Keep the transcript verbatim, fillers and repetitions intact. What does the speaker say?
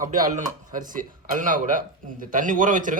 அப்படியே அள்ளணும். அரிசி அள்ளினா கூட இந்த தண்ணி ஊற வச்சிருங்க.